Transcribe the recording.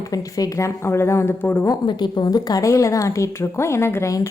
25 gram அவ்வளோதான் வந்து போடுவோம். பட் இப்போ வந்து கடையில் தான் ஆட்டிகிட்ருக்கோம். ஏன்னா கிரைண்டர்.